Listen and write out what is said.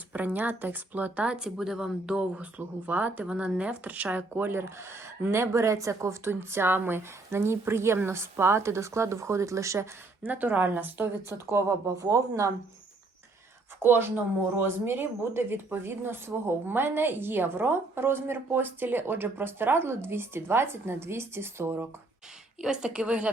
Прання та експлуатації буде вам довго слугувати, вона не втрачає колір, не береться ковтунцями, на ній приємно спати, до складу входить лише натуральна 100% бавовна. В кожному розмірі буде відповідно свого. В мене євро розмір постілі, отже, простирадло 220 на 240. І ось такий вигляд.